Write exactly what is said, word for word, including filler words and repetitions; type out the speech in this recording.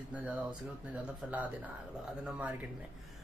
जितना ज़्यादा हो सके उतना ज़्यादा फैला देना, आग लगा देना मार्केट में।